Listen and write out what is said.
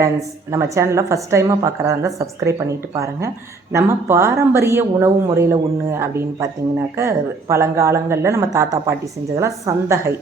Friends, நம்ம சேனலை first டைமாக பார்க்குறதா இருந்தால் சப்ஸ்கிரைப் பண்ணிட்டு பாருங்கள். நம்ம பாரம்பரிய உணவு முறையில் ஒன்று அப்படின்னு பார்த்தீங்கன்னாக்கா, பழங்காலங்களில் நம்ம தாத்தா பாட்டி செஞ்சதெல்லாம் சந்தகை.